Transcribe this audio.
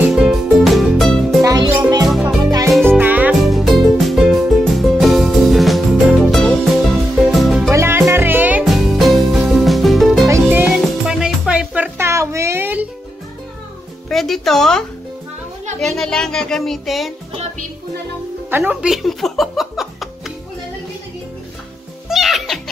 Tayo, meron pa ba tayong stock? Wala na rin. Ay din, panay paper towel. Pwede to? Yan na lang gagamitin. Wala, bimpo na lang. Anong bimpo? Bimpo na lang.